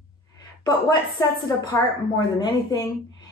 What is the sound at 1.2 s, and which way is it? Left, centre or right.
Speech, centre.